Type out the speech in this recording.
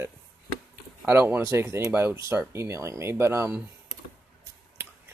I don't want to say because anybody will just start emailing me, but.